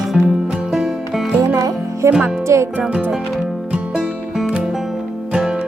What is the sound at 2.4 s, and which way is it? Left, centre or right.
Music, right.